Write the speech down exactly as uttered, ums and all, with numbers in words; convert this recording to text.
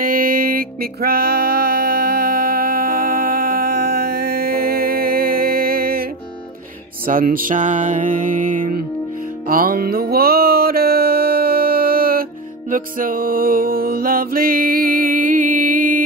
Make me cry. Sunshine on the water looks so lovely.